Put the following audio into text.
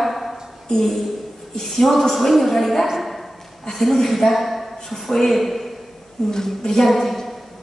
Y hicieron otro sueño realidad, hacerlo digital. Eso fue brillante.